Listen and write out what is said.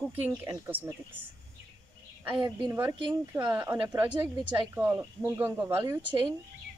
Cooking and cosmetics. I have been working on a project which I call Mungongo Value Chain.